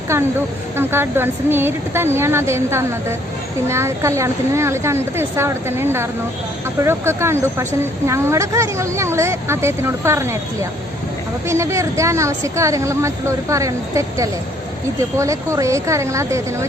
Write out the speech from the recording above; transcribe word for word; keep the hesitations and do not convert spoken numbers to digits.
കണ്ടു. നമുക്ക് അഡ്വാൻസ് നേരിട്ട് തന്നെയാണ് അദ്ദേഹം തന്നത്. പിന്നെ കല്യാണത്തിന് ഞങ്ങൾ രണ്ട് ദിവസം അവിടെ തന്നെ ഉണ്ടായിരുന്നു. അപ്പോഴൊക്കെ കണ്ടു. പക്ഷെ ഞങ്ങളുടെ കാര്യങ്ങൾ ഞങ്ങൾ അദ്ദേഹത്തിനോട് പറഞ്ഞിട്ടില്ല. അപ്പോൾ പിന്നെ വെറുതെ അനാവശ്യ കാര്യങ്ങൾ മറ്റുള്ളവർ പറയുന്നത് തെറ്റല്ലേ? ഇതുപോലെ കുറേ കാര്യങ്ങൾ അദ്ദേഹത്തിന്.